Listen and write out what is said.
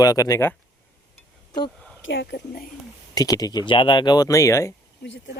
गोळा करने का? तो क्या करना है? ठीक है, ठीक है, ज़्यादा गवत नहीं है. मुझे तो.